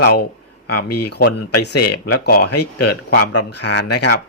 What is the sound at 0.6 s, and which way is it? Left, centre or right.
Speech, left.